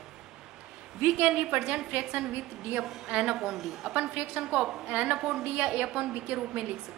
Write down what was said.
We can represent fraction with d n upon d. Upon fraction को N upon D या ए upon B के रूप में लिख सकते।